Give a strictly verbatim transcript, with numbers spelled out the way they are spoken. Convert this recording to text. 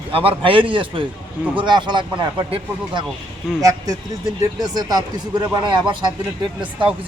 আমার ভাইয়ে নিয়ে আসবে, তোকে আসা লাগবে না, একবার ডেট পর্যন্ত থাকো। এক তেত্রিশ দিন ডেট নেছে, তার কিছু করে বানায়, আবার সাত দিনের ডেট নেছে, তাও কিছু।